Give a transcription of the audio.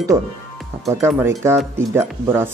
Apakah mereka tidak berasa